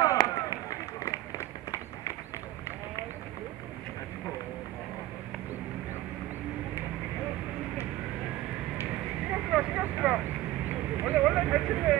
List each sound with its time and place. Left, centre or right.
0.0 s run: left
9.3 s vehicle: centre
11.2 s a sound: centre